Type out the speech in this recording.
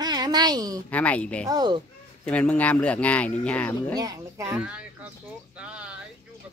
หาใหม่ หาใหม่อีกเลย เออ จะแม่นมึงงามเลือกง่ายนี่ย่ามึงเอ้ย ยากนะคะ